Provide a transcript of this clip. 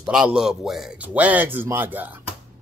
But I love Wags. Wags is my guy.